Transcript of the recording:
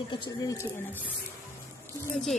Kecik dulu, cik, anak cik. Cik.